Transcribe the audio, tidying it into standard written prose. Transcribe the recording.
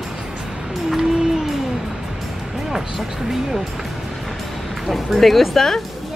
I know, it sucks to be you. ¿Te gusta?